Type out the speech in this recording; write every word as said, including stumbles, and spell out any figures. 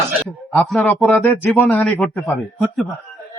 আপনার অপরাধে জীবনহানি করতে পারে। করতে পারে।